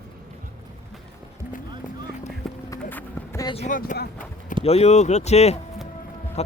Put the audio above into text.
네, 중앙 중앙. 여유, 그렇지.